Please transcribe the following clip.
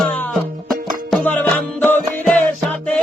তোমার বান্ধবীর সাথে।